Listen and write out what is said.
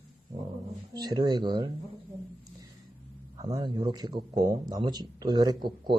세로획을 하나는 이렇게 긋고 나머지 또 요래 긋고.